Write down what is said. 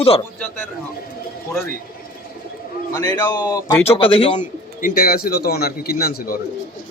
কবুতর? জাতের, হ্যাঁ, মানে এটাও এই চোখটা দেখি। ইনটেক ছিল তখন আর কি কিনে আনছিল ওরে।